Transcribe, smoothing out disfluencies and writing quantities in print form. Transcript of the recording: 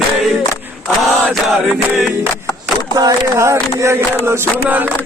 নেই, আজ আর নেই, কোথায় হারিয়ে গেল সোনালি।